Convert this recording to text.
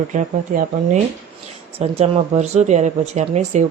રાખવાથી આપણને સંચામાં ભરશું ત્યારે પછી આપણે સેવ.